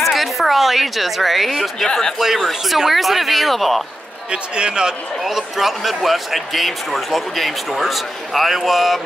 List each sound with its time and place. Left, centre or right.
0.0 s a woman's voice: centre
1.9 s speech: centre
2.1 s speech: centre
4.3 s a man's voice: right
5.2 s speech: centre